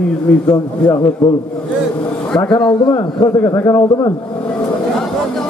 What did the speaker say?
100 ming so'm yaxlit pul. Takan oldimi? Shuhrat aka, takan oldimi?